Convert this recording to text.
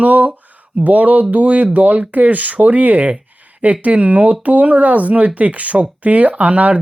বড় দুই দলকে সরিয়ে একটি নতুন রাজনৈতিক শক্তি আনার।